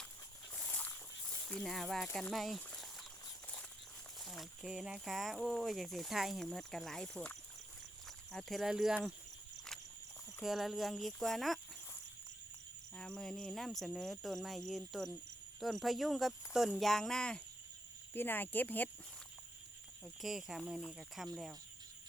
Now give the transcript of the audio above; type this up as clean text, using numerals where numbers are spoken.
ปีหน้าว่ากันไหม โอเคนะคะ โอ้ยอยากสิถ่ายให้หมดก็หลายโพด เอาเทละเรื่อง เอาเทละเรื่องดีกว่าเนาะ มื้อนี้นำเสนอต้นไม้ยืนต้น ต้นพะยุงกับต้นยางนา ปีหน้าเก็บเห็ด โอเคค่ะ มื้อนี้ก็ค่ำแล้ว